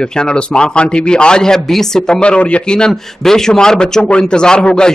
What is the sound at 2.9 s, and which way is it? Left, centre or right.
Speech, centre.